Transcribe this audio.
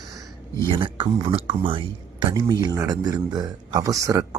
எனக்கும் உனக்குமாய் தனிமையில் நடந்திருந்த அவசர.